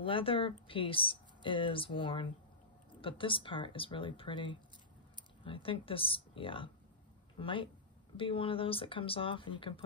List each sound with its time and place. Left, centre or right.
0.0 s speech: left